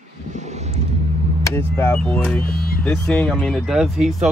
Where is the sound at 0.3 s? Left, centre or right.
Right.